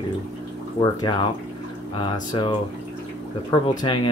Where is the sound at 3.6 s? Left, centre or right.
Left.